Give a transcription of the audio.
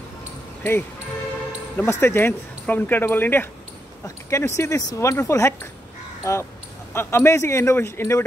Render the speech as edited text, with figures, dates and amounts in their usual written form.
Hey, Namaste Jayant from Incredible India. Can you see this wonderful hack? Amazing innovative.